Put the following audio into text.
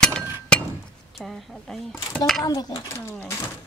ចាអត់អី ដឹងតាមទៅ ហ្នឹងហើយ។